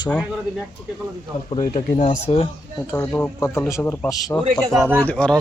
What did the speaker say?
তারপরে এটা কিনে আছে, এটা হলো 45,500। তারপর আরো।